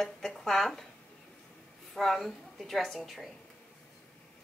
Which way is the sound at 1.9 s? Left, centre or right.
Centre.